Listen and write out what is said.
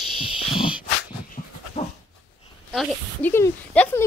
Okay, you can definitely.